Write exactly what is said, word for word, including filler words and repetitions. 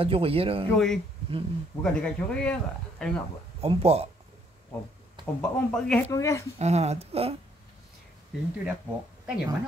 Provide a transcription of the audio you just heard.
Curi je dah. Curi. Hmm. Bukan dekat curi ya. Ada apa? Rompak. Rompak rompak gas tu kan. Ah, tu lah. Pintu dapur. Kan yang mana?